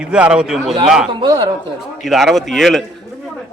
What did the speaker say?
இது 69ங்களா? 69, 67. இது 67.